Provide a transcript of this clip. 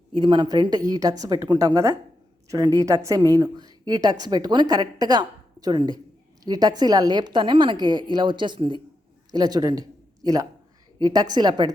ఇది మనం ఫ్రంట్ ఈ టక్స్ పెట్టుకుంటాం కదా, చూడండి ఈ టక్సే మెయిన్. ఈ టక్స్ పెట్టుకొని కరెక్ట్గా చూడండి, ఈ టక్స్ ఇలా లేపుతానే మనకి ఇలా వచ్చేస్తుంది. ఇలా చూడండి, ఇలా ఈ టక్స్ ఇలా పెడితే.